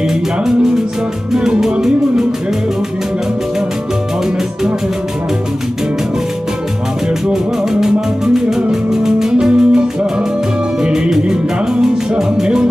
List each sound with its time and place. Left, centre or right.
0.0 s music: centre
7.8 s music: centre
9.5 s music: right